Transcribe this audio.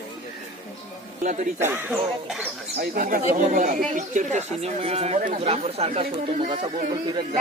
तरी चालतो. पिक्चरच्या सिनेमाटोग्राफर सारखाच होतो मग, असा गोल गोल फिरत.